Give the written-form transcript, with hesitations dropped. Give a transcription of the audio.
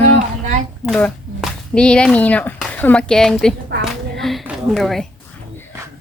ม โดย ดีได้มีเนาะเอามาแกงติ โดย